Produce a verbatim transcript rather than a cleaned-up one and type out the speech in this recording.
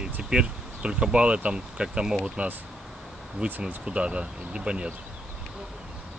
И теперь только баллы там как-то могут нас вытянуть куда-то, либо нет.